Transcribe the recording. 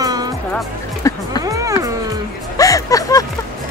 Sarap.